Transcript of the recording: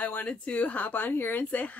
I wanted to hop on here and say